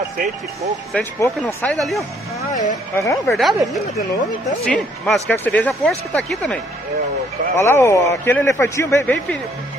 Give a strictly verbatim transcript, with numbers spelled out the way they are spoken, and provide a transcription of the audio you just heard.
Cento e pouco. Cento e pouco, não sai dali, ó. Ah, é. Aham, verdade? De novo, então. Sim, mas quero que você veja a força que tá aqui também. É, o Olha lá, ó, aquele elefantinho bem, bem fininho.